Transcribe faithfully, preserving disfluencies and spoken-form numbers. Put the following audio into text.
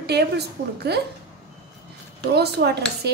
Table ஸ்பூனுக்கு rose வாட்டரை.